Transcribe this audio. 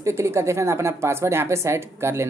पे क्लिक करते फ्रेंड अपना पासवर्ड यहाँ पे सेट कर लेना।